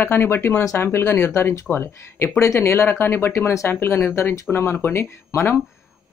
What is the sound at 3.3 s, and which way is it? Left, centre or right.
Speech, left.